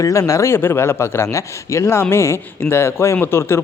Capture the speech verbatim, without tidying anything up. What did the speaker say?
நிறைய பேர் வேலை பார்க்குறாங்க. எல்லாமே இந்த கோயம்புத்தூர், திரு.